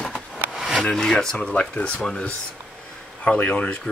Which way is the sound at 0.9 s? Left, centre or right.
Centre.